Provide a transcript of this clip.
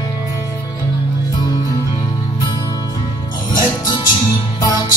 Let the jukebox.